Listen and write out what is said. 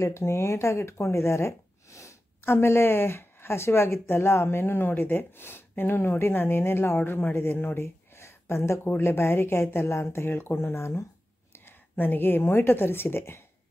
ನೀಟಾಗಿ ಇಟ್ಕೊಂಡಿದ್ದಾರೆ. ಆಮೇಲೆ ಹಸಿವಾಗಿತ್ತಲ್ಲ, ಮೆನು ನೋಡಿದೆ. ಮೆನು ನೋಡಿ ನಾನೇನೆಲ್ಲ ಆರ್ಡ್ರ್ ಮಾಡಿದೆ ನೋಡಿ. ಬಂದ ಕೂಡಲೇ ಬಾಯಾರಿಕೆ ಆಯ್ತಲ್ಲ ಅಂತ ಹೇಳಿಕೊಂಡು ನಾನು ನನಗೆ ಮೊಯಿಟೋ ತರಿಸಿದೆ.